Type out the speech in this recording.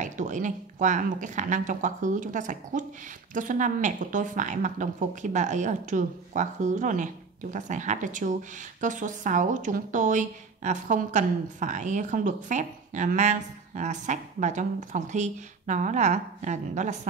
Tuổi này, qua một cái khả năng trong quá khứ chúng ta xài could. Câu số 5, mẹ của tôi phải mặc đồng phục khi bà ấy ở trường, quá khứ rồi nè, chúng ta xài had to. Câu số 6, chúng tôi không cần phải, không được phép mang sách vào trong phòng thi, đó là.